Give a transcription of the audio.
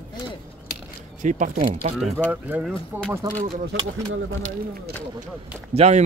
Sí, pardon, pardon. Ya venimos un poco más tarde porque nos ha cogido una alemana ahí y no nos dejó pasar. Ya me